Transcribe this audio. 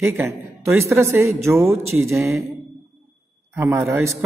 ठीक है, तो इस तरह से जो चीज़ें हमारा इसको।